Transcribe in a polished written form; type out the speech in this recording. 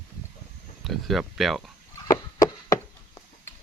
จะเคลือบแล้ว